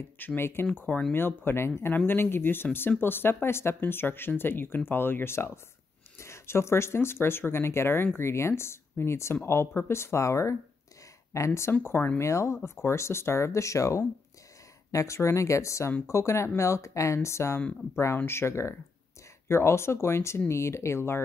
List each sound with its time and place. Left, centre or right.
0.4 s speech: left
12.2 s speech: left